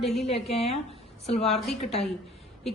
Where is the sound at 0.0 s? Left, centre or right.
Centre.